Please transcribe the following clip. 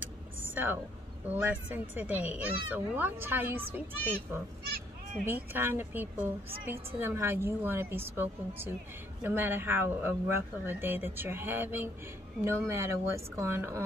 So, lesson today is watch how you speak to people. Be kind to people. Speak to them how you want to be spoken to, no matter how rough of a day that you're having, no matter what's going on.